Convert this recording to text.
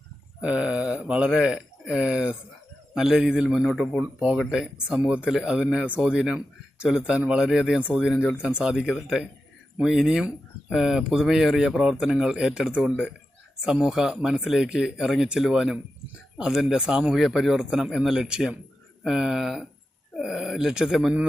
വളരെ നല്ല രീതിയിൽ മുന്നോട്ട് പോകട്ടെ. സമൂഹത്തിൽ അതിന് സ്വാധീനം ചെലുത്താൻ, വളരെയധികം സ്വാധീനം ചെലുത്താൻ സാധിക്കട്ടെ. ഇനിയും പുതുമയേറിയ പ്രവർത്തനങ്ങൾ ഏറ്റെടുത്തുകൊണ്ട് സമൂഹ മനസ്സിലേക്ക് ഇറങ്ങിച്ചെല്ലുവാനും അതിന്റെ സാമൂഹിക പരിവർത്തനം എന്ന ലക്ഷ്യത്തെ മുന്നിൽ.